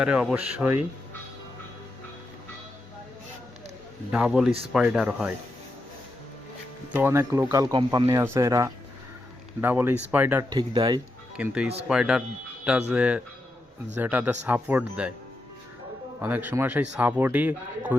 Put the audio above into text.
অবশ্যই double spider হয়। তো অনেক লোকাল কোম্পানি আছে, এরা ডাবল স্পাইডার ঠিক দেয়, কিন্তু স্পাইডারটা যেটাতে সাপোর্ট দেয়, অনেক সময় সেই সাপোর্টই।